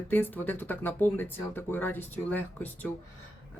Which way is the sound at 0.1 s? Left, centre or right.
Centre.